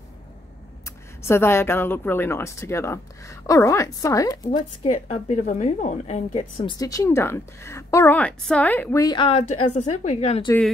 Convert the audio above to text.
So they are going to look really nice together. All right, so let's get a bit of a move on and get some stitching done. All right, so we are, as I said, we're going to do